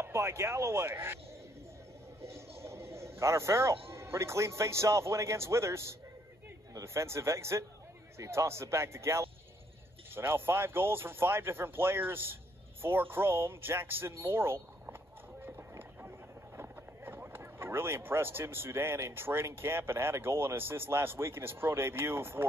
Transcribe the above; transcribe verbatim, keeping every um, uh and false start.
By Galloway. Connor Farrell, pretty clean face-off win against Withers. In the defensive exit, so he tosses it back to Galloway. So now five goals from five different players for Chrome. Jackson Morrill, who really impressed Tim Sudan in training camp and had a goal and assist last week in his pro debut for.